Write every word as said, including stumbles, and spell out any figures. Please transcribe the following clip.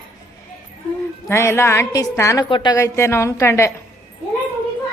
ನಾ ಎಲ್ಲ ಆಂಟಿ ಸ್ನಾನ ಕೊಟ್ಟಾಗೈತೇನೋ ಅನ್ಕಂಡೆ.